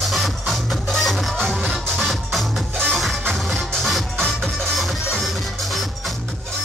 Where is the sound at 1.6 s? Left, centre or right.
Right.